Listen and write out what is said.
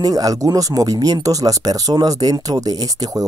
Tienen algunos movimientos las personas dentro de este juego.